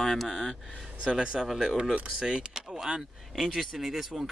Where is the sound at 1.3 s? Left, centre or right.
Centre.